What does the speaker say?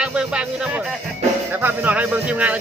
เบิ่งบ้างนี่นะหมดแต่ภาพพี่น้องให้เบิ่งทีมงาน